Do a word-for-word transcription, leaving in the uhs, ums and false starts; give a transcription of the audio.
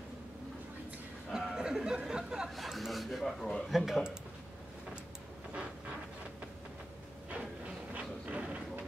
Uh, you managed to get back all right on Monday? So it's a long way.